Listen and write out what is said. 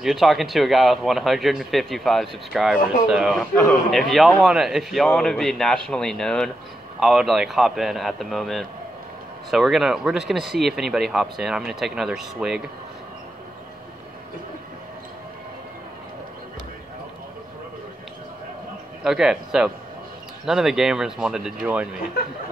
You're talking to a guy with 155 subscribers, so if y'all wanna be nationally known, I would like hop in at the moment. So we're just gonna see if anybody hops in. I'm gonna take another swig. Okay, so none of the gamers wanted to join me.